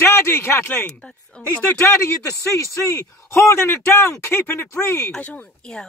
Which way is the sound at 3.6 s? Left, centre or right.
Left.